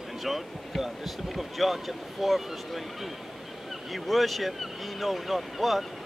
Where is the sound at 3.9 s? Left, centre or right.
Centre.